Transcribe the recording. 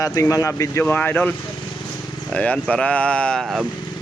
Ating mga video, mga idol. Ayan, para.